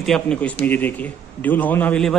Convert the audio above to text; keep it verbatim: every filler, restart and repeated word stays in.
अपने को इसमें ये देखिए dual horn available.